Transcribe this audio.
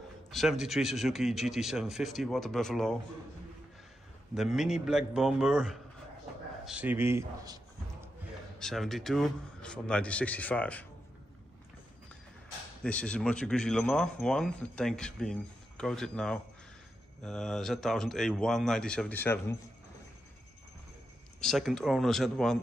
73 Suzuki GT750 Water Buffalo. The Mini Black Bomber CB72 from 1965. This is a Moto Guzzi Le Mans 1. The tank's been coated now. Z1000A1 1977. Second owner Z1.